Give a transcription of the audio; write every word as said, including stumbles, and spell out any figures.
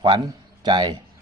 ขวัญใจ